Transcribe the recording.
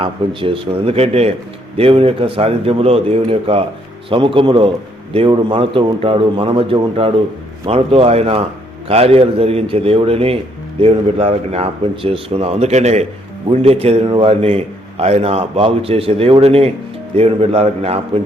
జ్ఞాపకం చేసుకుందాం. ఎందుకంటే దేవుని యొక్క సాన్నిధ్యములో, దేవుని యొక్క సముఖములో దేవుడు మనతో ఉంటాడు, మన మధ్య ఉంటాడు, మనతో ఆయన కార్యాలు జరిగించే దేవుడని దేవుని బిడ్డలారా జ్ఞాపకం చేసుకుందాం. అందుకనే గుండె చెదిరిన వారిని ఆయన బాగు చేసే దేవుడిని దేవుని బిడ్డలారా జ్ఞాపకం.